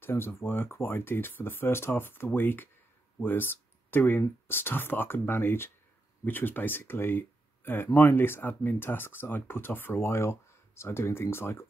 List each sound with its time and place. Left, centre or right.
0.0 s speech: left